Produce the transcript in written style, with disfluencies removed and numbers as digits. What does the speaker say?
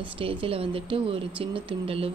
ஸ்டேஜில் வந்துட்டு ஒரு சின்ன துண்டளவு.